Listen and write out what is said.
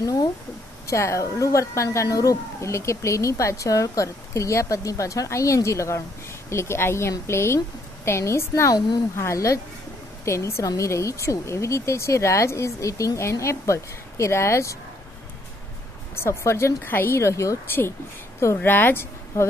ચાલુ વર્તમાનકાળનું રૂપ, એટલે કે પ્લેની પાછળ, ક્રિયાપદની પાછળ આઈએનજી લગાડવાનું, એટલે કે I am playing tennis now. હું હાલ જ ટેનિસ રમી રહી છું. એવી રીતે છે, Raj is eating an apple, કે રાજ સફરજન ખાઈ રહ્યો છે. તો રાજ હવે.